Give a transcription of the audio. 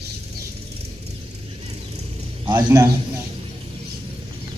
આજના.